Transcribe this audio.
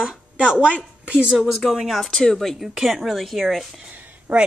That white piezo was going off too, but you can't really hear it right.